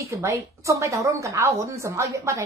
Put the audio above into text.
កបីសំបីតែរុនកដោរុនសមឲ្យវាបាត់។